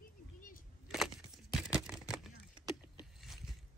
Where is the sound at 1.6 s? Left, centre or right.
Centre.